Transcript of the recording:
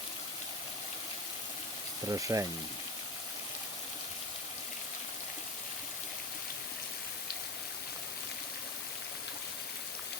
Страшенні.